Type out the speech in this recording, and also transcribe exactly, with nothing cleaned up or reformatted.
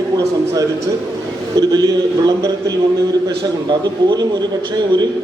കൂടെ സംസാരിച്ച് ഒരു വലിയ വിളംബരത്തിൽ വന്ന ഒരു പെശകുണ്ട്. അതുപോലും ഒരു പക്ഷേ ഒരു.